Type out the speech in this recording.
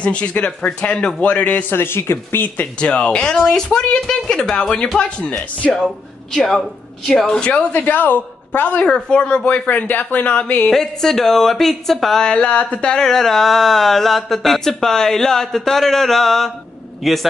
And she's going to pretend of what it is so that she could beat the dough. Annalise, what are you thinking about when you're punching this? Joe, Joe, Joe. Joe the dough. Probably her former boyfriend, definitely not me. It's a dough, a pizza pie, la da da da da da, la da da. Pizza pie, la da da da da da. You gonna